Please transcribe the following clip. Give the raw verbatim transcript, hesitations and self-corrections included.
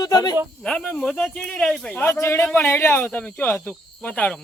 તમે. ના, મેં મોજા ચીડી રહી ભાઈ. હા, ચેડે પણ હેડ્યા આવો તમે. ચો હતું બતાડો.